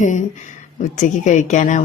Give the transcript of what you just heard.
ഉച്ചയ്ക്ക് കഴിക്കാനാ.